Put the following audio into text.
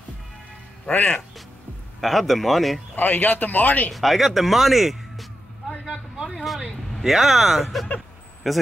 Right now. I have the money. Oh, you got the money. I got the money. Oh, you got the money, honey. Yeah.